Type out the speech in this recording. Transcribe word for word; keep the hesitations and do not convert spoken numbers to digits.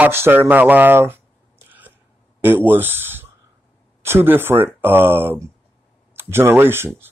Watched Saturday Night Live, it was two different, um, generations.